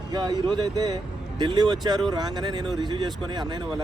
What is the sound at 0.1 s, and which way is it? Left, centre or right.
Speech, centre.